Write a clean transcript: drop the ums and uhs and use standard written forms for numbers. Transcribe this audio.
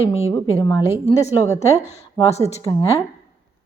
மேவு பெருமாளே. இந்த ஸ்லோகத்தை வாசிச்சுக்கோங்க.